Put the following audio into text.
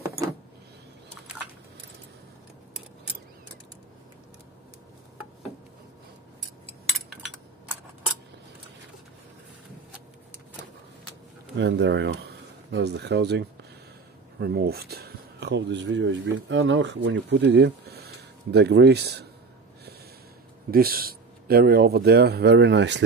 And there we go. That's the housing removed. Hope this video has been... Oh, now when you put it in, the grease this area over there very nicely.